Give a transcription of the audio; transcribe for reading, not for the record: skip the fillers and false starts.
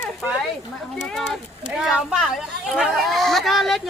ไป ไม่เอาไม่กล้า ไม่ยอมป่ะ ไม่กล้าเล่น.